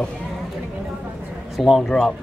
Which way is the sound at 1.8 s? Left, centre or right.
Centre.